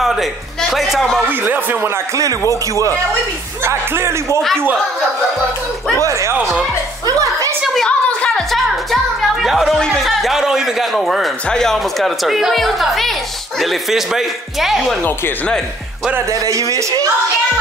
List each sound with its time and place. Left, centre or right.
0.0 s music: centre
0.6 s a woman's voice: centre
1.3 s speech: right
2.5 s speech: right
3.6 s speech: right
5.9 s speech: right
7.1 s a sound: right
7.8 s a woman's voice: centre
10.0 s a woman's voice: centre
16.3 s speech: right